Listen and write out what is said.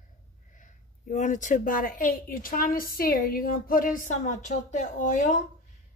You want it to about an 8. You're trying to sear. You're going to put in some achote oil.